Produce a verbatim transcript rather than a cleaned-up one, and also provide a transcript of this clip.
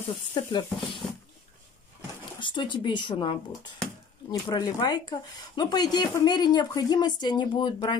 Этот степлер. Что тебе еще надо будет? Не проливайка. Но, по идее, по мере необходимости они будут брать.